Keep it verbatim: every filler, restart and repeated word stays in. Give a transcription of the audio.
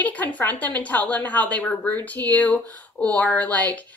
To confront them and tell them how they were rude to you, or like